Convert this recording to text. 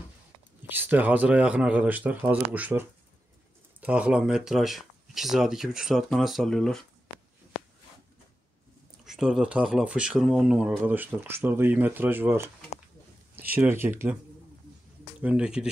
İkisi de hazıra yakın arkadaşlar. Hazır kuşlar. Takla, metraj. 2 saat, 2,5 saat kanat sallıyorlar. Kuşlarda takla, fışkırma 10 numara arkadaşlar. Kuşlarda iyi metraj var. Dişil erkekli. Öndeki